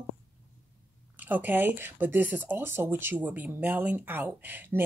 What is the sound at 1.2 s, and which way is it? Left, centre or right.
Speech, right.